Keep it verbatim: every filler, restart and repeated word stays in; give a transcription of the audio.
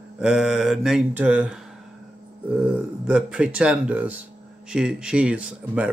Uh, named uh, uh, The Pretenders. She, she is American.